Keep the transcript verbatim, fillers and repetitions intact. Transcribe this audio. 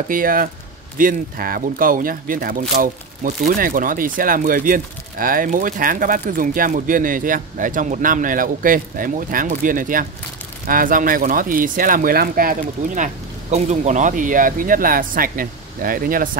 Cái uh, viên thả bồn cầu nhá, viên thả bồn cầu. Một túi này của nó thì sẽ là mười viên. Đấy, mỗi tháng các bác cứ dùng cho em một viên này cho em. Đấy, trong một năm này là ok. Đấy, mỗi tháng một viên này cho em. À, dòng này của nó thì sẽ là mười lăm k cho một túi như này. Công dụng của nó thì uh, thứ nhất là sạch này. Đấy, thứ nhất là sạch.